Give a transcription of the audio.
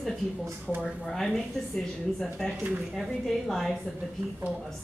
The People's Court, where I make decisions affecting the everyday lives of the people of